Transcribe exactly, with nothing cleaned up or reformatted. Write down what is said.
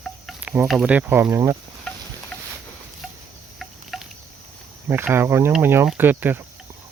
หัวก็ไม่ได้พร้อมอย่างนัก แม่ขาวเขายังไม่ยอมเกิดเลยครับ